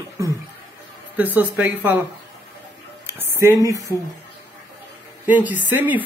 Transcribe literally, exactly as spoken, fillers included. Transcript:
As pessoas pegam e falam semi-full. Gente, semi.